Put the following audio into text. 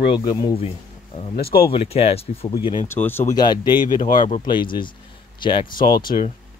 Real good movie. Let's go over the cast before we get into it. So we got David Harbour plays as Jack Salter.